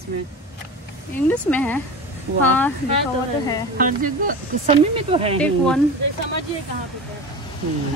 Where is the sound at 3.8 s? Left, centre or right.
Right.